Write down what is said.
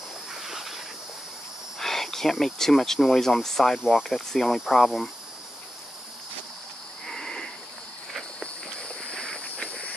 I can't make too much noise on the sidewalk, that's the only problem.